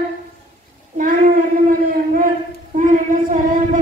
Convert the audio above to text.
ನಾನು ವರ್ಣಮಾಲೆ ಎಂಬ ಊರಿನ ಸ್ವರ.